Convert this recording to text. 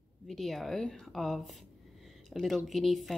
Video of a little guinea